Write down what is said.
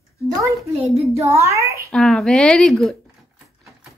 Don't play the door. Very good.